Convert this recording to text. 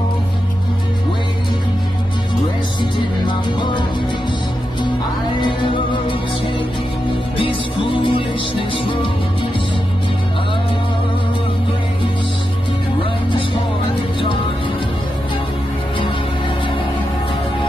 Rest in my bones. I'll take these foolishness roads of grace, run toward the dawn.